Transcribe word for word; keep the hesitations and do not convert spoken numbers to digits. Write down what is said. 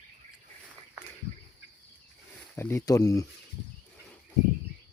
อันนี้ต้น